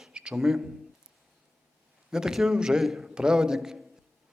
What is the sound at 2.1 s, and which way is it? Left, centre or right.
A man's voice, centre.